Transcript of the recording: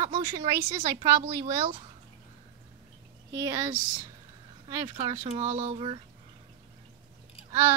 Motion races, I probably will. I have cars from all over.